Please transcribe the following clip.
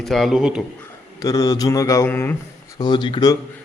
इथं आलो होतो तर जुनं गाव म्हणून सहज इकडं.